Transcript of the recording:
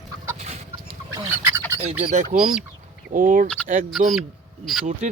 এই যে দেখুন, ওর একদম ঝুঁটির।